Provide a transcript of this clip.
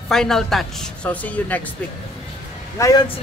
Final touch. So see you next week. Ngayon.